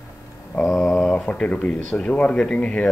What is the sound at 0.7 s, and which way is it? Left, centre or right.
Speech, centre.